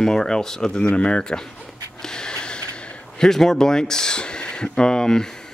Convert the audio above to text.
Somewhere else other than America. Here's more blanks.